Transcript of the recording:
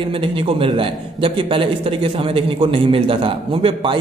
में देखने को मिल रहा है, जबकि पहले इस तरीके से हमें देखने को नहीं मिलता था। वहीं पे पाई।